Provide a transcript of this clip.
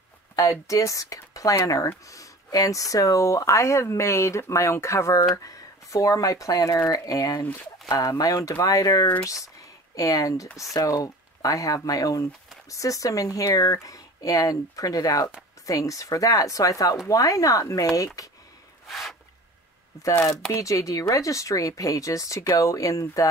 A disc planner. And so I have made my own cover for my planner and my own dividers. And so I have my own system in here and printed out things for that. So I thought, why not make the BJD registry pages to go in the